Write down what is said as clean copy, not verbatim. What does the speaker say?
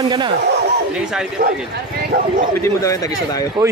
Ka na. Binigay sa akin kay Michael. Bitbitin mo daw yan, tag-isa tayo. Uy.